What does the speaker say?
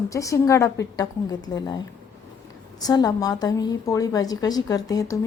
शिंगाडा पीठ टाकून घेतलेलं आहे. चला मग आता मी ही पोळी भाजी कशी करते हे तुम्ही.